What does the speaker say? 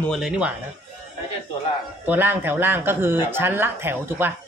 นวณเลยนี่หว่านะ ใช้แค่ตัวล่าง ตัวล่างแถวล่างก็คือชั้นละแถวถูกป่ะ?